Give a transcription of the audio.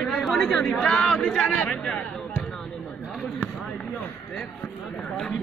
کوئی نہیں جاندی۔ جاؤ، نہیں جانا۔